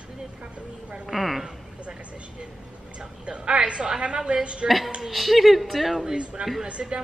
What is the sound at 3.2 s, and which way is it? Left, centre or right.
Speech, right.